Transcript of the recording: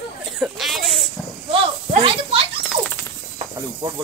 খালি ওপৰত।